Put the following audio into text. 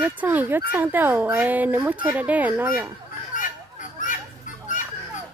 Yuav txheej yuav txheej tej zaum nws muab chaw da dej no yom.